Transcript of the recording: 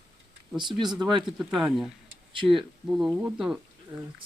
От собі задавайте питання, чи було угодно.